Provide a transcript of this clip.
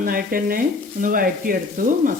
നന്നായിട്ട് തന്നെ ഒന്ന് വഴറ്റിയെടുത്തു.